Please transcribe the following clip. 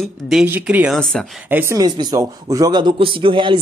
Desde criança. É isso mesmo, pessoal. O jogador conseguiu realizar.